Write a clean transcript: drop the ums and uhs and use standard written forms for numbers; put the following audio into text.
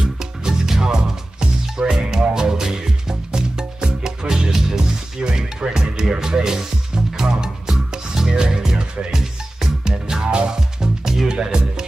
His cum spraying all over you. He pushes his spewing prick into your face, cum smearing your face. And now you let it.